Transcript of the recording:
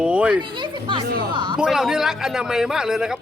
ย 20 บาทจริงเหรอ พวกเรานี่รักอนามัยมากเลยนะครับ